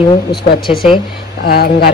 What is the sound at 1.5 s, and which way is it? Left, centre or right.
Speech, left.